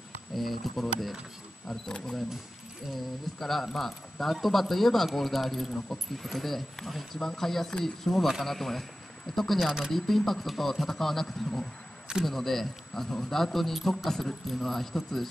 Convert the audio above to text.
ところであるとございます。ですから、ダート馬といえばゴールドアリュールの子ということで、一番買いやすい種牡馬かなと思います。特にディープインパクトと戦わなくても済むので、ダートに特化するっていうのは一つ。